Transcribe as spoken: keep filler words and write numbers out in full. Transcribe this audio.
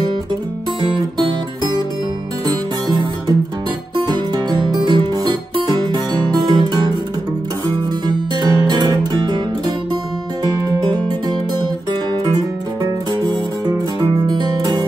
(no speech)